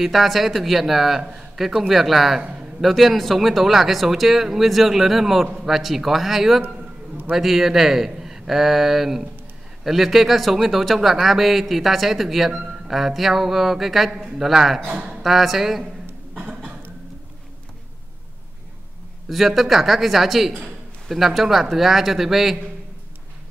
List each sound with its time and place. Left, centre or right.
0.0 s a man's voice: centre
14.8 s speech: right
15.2 s speech: centre
15.8 s a sound: right
19.2 s speech: centre